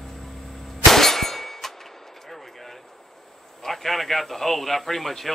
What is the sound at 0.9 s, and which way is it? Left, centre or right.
Clang, centre.